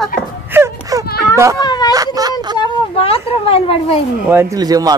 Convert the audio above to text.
Bathroom పైన పడిపోయింది. మంచిలు చెమ్మ.